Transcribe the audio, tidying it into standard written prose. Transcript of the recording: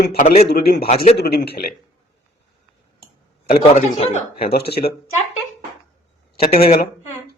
ফাটালে, দুটো ডিম ভাজলে, দুটো ডিম খেলে, তাহলে কটা ডিম থাকলো? হ্যাঁ, 10টা ছিল। চারটে। চারটে হয়ে গেল। হ্যাঁ।